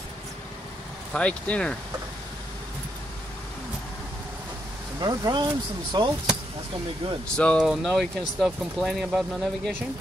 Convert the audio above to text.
Pike dinner. Some breadcrumbs, some salt. That's gonna be good. So now you can stop complaining about my navigation?